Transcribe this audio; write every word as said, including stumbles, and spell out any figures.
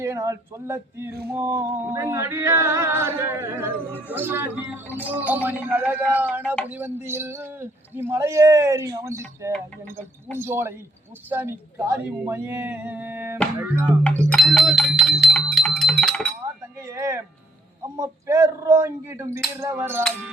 நாள் சொல்ல தீருமோ? அம்மா, நீ அழகான புலிவந்தியில் நீ மலையேறி அமர்ந்திட்ட எங்கள் பூஞ்சோலை உத்தமி காளி உமையே. ஆ, தங்கையே, அம்மா பேரோங்கிடும் வீரவராகி.